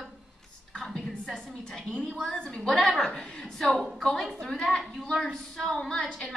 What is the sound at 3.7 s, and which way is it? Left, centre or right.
A woman's voice, centre.